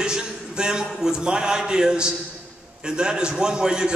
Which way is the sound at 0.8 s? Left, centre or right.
Centre.